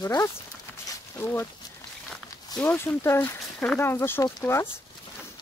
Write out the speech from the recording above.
Раз. Вот. И, в общем-то, когда он зашел в класс,